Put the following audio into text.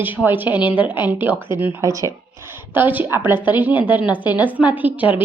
હોય છે, એની અંદર એન્ટીઓક્સિડન્ટ હોય છે. તજ આપણા શરીરની અંદર નસે નસમાંથી ચરબી.